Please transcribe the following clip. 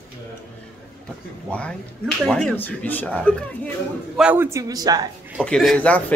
But why? Why Look at him. must you be shy? Look at him. Why would you be shy? Okay, there is that.